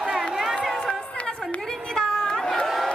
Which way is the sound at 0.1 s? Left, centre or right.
Centre.